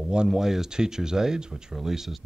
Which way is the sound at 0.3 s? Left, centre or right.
Centre.